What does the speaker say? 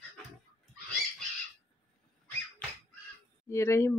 ये रही।